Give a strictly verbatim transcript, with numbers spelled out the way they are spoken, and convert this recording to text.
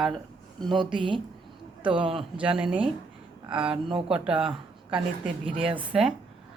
আর নদী তো জানেনই, আর নৌকাটা কানিতে ভিড়ে আছে।